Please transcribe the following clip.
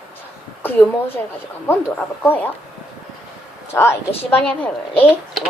그 유모차를 가지고 한번 놀아볼 거예요. 자, 이게 시바니안 패밀리.